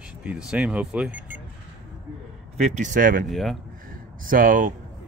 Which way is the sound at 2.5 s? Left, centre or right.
Right.